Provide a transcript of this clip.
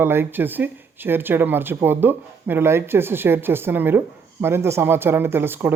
Like చేసి share చేయడం మర్చిపోవద్దు. మీరు లైక్ చేసి షేర్ చేస్తేనే మీరు మరింత సమాచారాన్ని తెలుసుకోవడం.